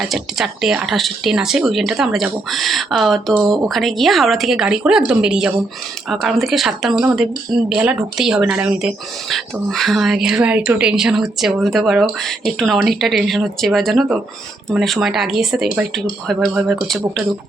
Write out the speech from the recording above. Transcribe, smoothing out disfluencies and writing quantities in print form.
4:28 train আছে, ওই ট্রেনটাতে আমরা যাবো। তো ওখানে গিয়ে হাওড়া থেকে গাড়ি করে একদম বেরিয়ে যাবো, কারণ থেকে 7টার মধ্যে আমাদের বেহালা ঢুকতেই হবে নারায়ণীতে। তো এবার একটু টেনশন হচ্ছে বলতে পারো, একটু না অনেকটা টেনশন হচ্ছে এবার, জানো তো, মানে সময়টা আগিয়ে এসেছে, তো এবার একটু ভয় ভয় ভয় ভয় করছে, বুকটা ধুক।